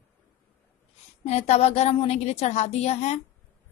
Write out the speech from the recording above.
मैंने तवा गर्म होने के लिए चढ़ा दिया है।